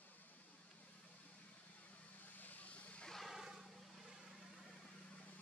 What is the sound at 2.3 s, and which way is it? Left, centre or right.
Vehicle, left.